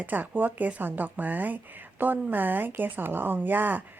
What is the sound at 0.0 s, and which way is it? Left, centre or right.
A woman's voice, right.